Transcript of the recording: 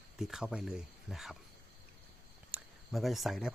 ติดเข้าไปเลยนะครับ มันก็จะใส่ได้